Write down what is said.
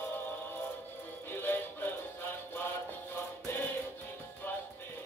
De lembrança guardo somente suas.